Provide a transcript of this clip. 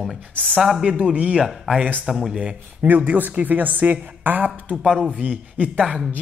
Sabedoria a esta mulher. Meu Deus, que venha ser apto para ouvir e tardio.